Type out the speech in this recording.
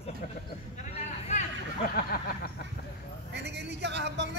Ini kay Lydia kahabang na.